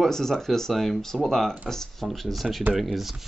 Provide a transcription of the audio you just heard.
Works exactly the same. So what that function is essentially doing is